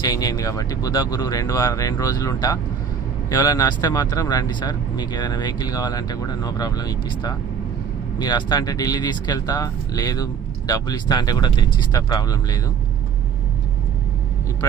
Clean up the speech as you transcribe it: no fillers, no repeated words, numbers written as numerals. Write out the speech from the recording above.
Change అయింది కాబట్టి బుధ గురువు 2 రోజులు ఉంటా. ఎవరైనా వస్తే మాత్రం రండి సార్, మీకు ఏదైనా వెహికల్ కావాలంటే కూడా నో ప్రాబ్లం ఇప్పిస్తా. మీరు వస్తా అంటే ఢిల్లీ తీసుకెళ్తా, లేదు డబ్బులు ఇస్తా అంటే కూడా తెచ్చిస్తా, ప్రాబ్లం లేదు. ఇప్పుడు.